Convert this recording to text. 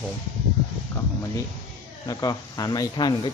ผม ข้าวหอมมะลิ แล้วก็หันมาอีกข้างหนึ่งก็